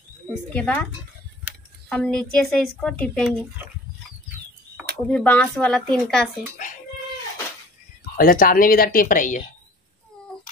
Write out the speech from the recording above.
उसके बाद हम नीचे से इसको टिपेंगे, वो भी बांस वाला तिनका से। अच्छा, चांदनी भी इधर टिप रही है।